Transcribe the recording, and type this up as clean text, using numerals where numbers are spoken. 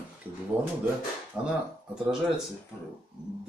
как бы волну, да, она отражается.